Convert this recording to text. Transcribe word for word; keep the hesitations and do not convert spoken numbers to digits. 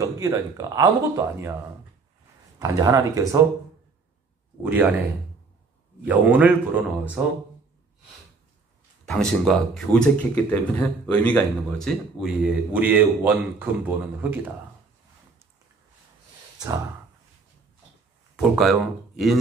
흙이라니까. 아무것도 아니야. 단지 하나님께서 우리 안에 영혼을 불어넣어서 당신과 교제했기 때문에 의미가 있는 거지. 우리의, 우리의 원 근본은 흙이다. 자, 볼까요?